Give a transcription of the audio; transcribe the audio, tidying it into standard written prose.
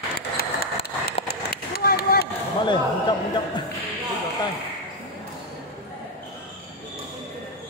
Male, jap, jap. Take your time.